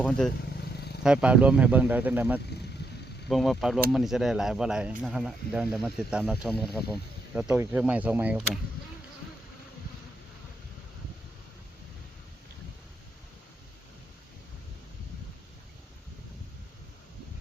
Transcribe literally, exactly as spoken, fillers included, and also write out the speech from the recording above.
ผมจะ ถ่ายปลารวมให้เบิ่งเดี๋ยวจังได๋มา เบิ่งว่าปลารวมมันนี่จะได้หลายบ่หลายนะครับนะเดี๋ยวเดี๋ยวมาติดตามรับชมกันครับผมเราตกอีกเครื่องไม้สองไม้ครับผม